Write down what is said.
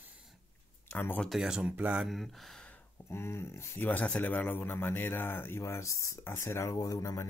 A lo mejor tenías un plan, ibas a celebrarlo de una manera, ibas a hacer algo de una manera.